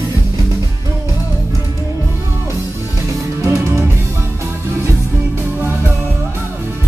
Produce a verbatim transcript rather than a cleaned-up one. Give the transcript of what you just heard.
No outro mundo, no domingo à tarde um disco voador.